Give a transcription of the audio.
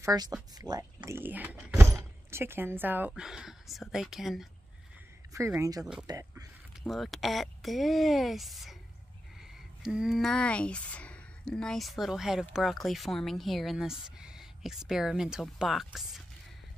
First, let's let the chickens out so they can free range a little bit. Look at this. Nice, nice little head of broccoli forming here in this experimental box.